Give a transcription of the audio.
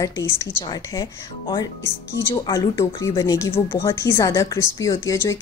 Tasty चाट है और इसकी जो आलू टोकरी बनेगी वो बहुत ही ज़्यादा क्रिस्पी होती है, जो एक।